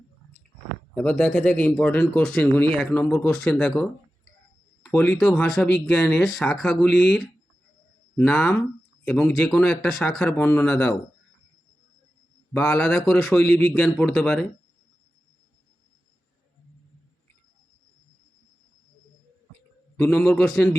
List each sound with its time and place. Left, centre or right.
0.9 s speech: centre
12.5 s speech: centre
20.0 s speech: centre